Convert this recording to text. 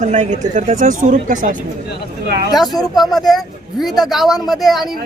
नाही घेतले तर त्याचं स्वरूप कसं असणार आहे? त्या स्वरूपामध्ये विविध गावांमध्ये आणि.